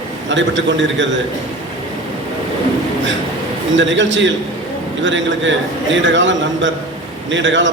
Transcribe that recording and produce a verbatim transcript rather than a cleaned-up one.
நடைபெற்று கொண்டிருக்கிறது. இந்த நிகழ்ச்சியில் இவர் எங்களுக்கு நீண்டகால நண்பர், நீண்டகால.